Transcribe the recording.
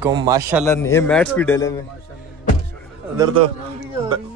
माशाल्लाह नए मैट्स भी डले हुए अंदर तो।